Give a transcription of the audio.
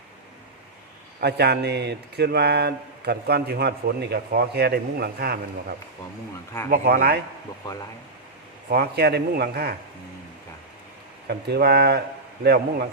อาจารย์นี่คิดว่าคันก่อนที่ฮอดฝนนี่ก็ขอแค่ได้มุงหลังคาแม่นบ่ครับ ขอมุงหลังคา บ่ขอหลาย บ่ขอหลาย ขอแค่ได้มุงหลังคา แม่นจ้ะ คันถือว่าแล้วมุงหลัง